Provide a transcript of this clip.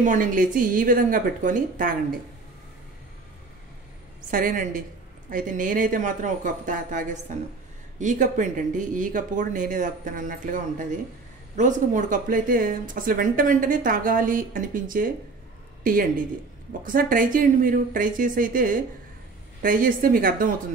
Morning లేచి ఈ విధంగా పెట్టుకొని తాగండి. సరేనండి, అయితే నేనైతే మాత్రం ఒక కప్పు తాగేస్తాను. ఈ కప్పు ఏంటండి, ఈ కప్పు కూడా నేనే తాగుతాను అన్నట్లుగా ఉంటుంది. రోజుకు 3 కప్పులు అయితే అసలు వెంట వెంటనే తాగాలి అనిపించే టీ అండి ఇది. ఒకసారి ట్రై చేయండి మీరు. ట్రై చేస్తే మీకు అర్థమవుతుంది.